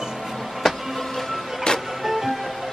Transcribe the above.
(no speech)